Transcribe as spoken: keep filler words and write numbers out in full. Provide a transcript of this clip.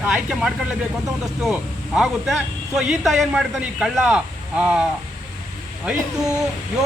ಆಯ್ಕೆ ಮಾಡ್ಕೊಳ್ಳೇಬೇಕು ಅಂತ ಒಂದಷ್ಟು ಆಗುತ್ತೆ. ಸೊ ಈತ ಏನು ಮಾಡಿರ್ತಾನೆ ಈ ಕಳ್ಳ, ಆ, ಐದು ಏಳು.